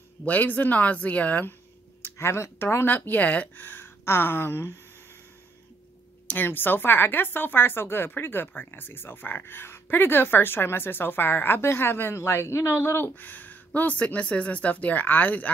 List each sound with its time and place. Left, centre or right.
0.2 s speech: left
2.0 s speech: left
6.2 s speech: left